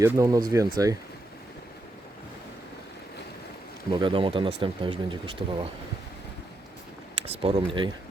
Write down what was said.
Jedną noc więcej, bo wiadomo, ta następna już będzie kosztowała sporo mniej.